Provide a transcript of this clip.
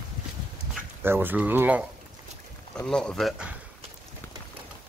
There was a lot of it.